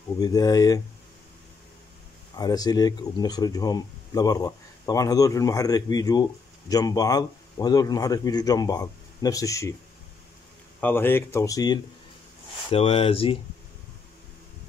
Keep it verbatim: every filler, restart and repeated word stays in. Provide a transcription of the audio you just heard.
وبداية على سلك، وبنخرجهم لبرا. طبعا هذول في المحرك بيجوا جنب بعض، وهذول في المحرك بيجوا جنب بعض، نفس الشيء. هذا هيك توصيل توازي.